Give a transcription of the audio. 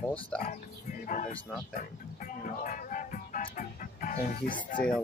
Full stop. You know, there's nothing, you know. And he's still.